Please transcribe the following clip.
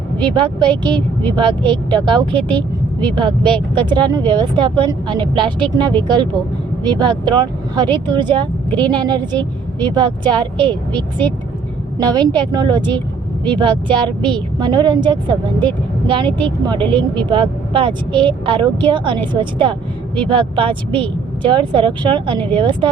વિભાગ પૈકી વિભાગ 1 ટકાઉ ખેતી, વિભાગ 2 કચરાનું વ્યવસ્થાપન અને પ્લાસ્ટિકના વિકલ્પો, વિભાગ 3 હરિત ઉર્જા, ગ્રીન એનર્જી, વિભાગ 4 એ વિકસિત નવીન ટેકનોલોજી, વિભાગ 4 બી મનોરંજક સંબંધિત ગાણિતિક મોડેલિંગ, વિભાગ 5 એ આરોગ્ય અને સ્વચ્છતા, વિભાગ 5 બી જળ સંરક્ષણ અને વ્યવસ્થાપન.